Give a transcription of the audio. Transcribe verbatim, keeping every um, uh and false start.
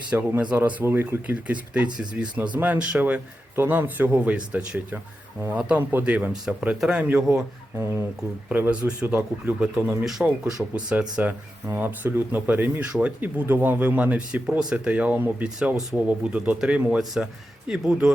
Обсягу ми зараз велику кількість птиці, звісно, зменшили, то нам цього вистачить. О, а там подивимося, притрем його, о, ку- привезу сюди, куплю бетономішалку, щоб усе це о, абсолютно перемішувати. І буду вам, ви в мене всі просите, я вам обіцяв, слово буду дотримуватися і буду.